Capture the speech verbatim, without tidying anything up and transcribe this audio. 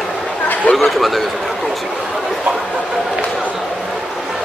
얼굴 이렇게 만나면서 닭똥집이야.